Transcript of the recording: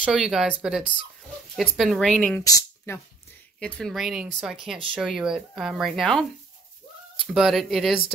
Show you guys, but it's been raining. Psst, no, it's been raining, so I can't show you it right now. But it is.